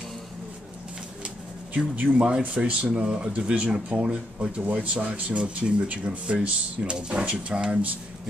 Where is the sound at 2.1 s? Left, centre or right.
Right.